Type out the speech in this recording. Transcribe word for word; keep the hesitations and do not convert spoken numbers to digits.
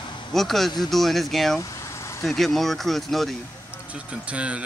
What could you do in this game to get more recruits to know you? Just continue.